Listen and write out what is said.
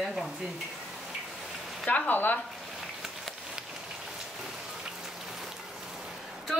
广进，炸好了。蒸。